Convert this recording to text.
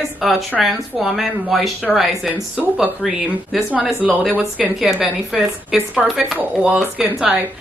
It's a transforming moisturizing super cream. This one is loaded with skincare benefits. It's perfect for all skin type.